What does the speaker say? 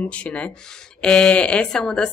Né? Essa é uma das